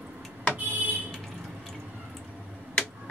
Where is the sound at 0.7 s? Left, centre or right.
Right.